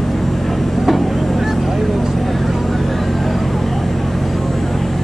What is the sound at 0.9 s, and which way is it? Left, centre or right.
Vehicle, centre.